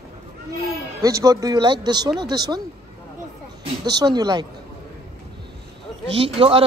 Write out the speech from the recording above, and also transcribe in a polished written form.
Which goat do you like? This one or this one? This one. This one you like. Yo.